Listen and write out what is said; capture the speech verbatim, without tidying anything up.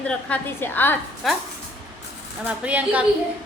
ખાતી છે આ કા એમાં પ્રિયંકા.